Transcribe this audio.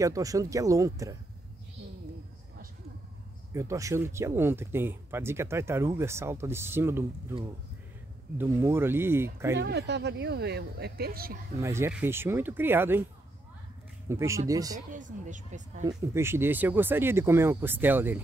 Eu tô achando que é lontra. Acho que não. Eu tô achando que é lontra que tem. Pode dizer que a tartaruga salta de cima do muro ali e cai. Não, eu tava ali, é peixe. Mas é peixe muito criado, hein? Um peixe desse. Com certeza não deixa pescar. Um peixe desse eu gostaria de comer uma costela dele.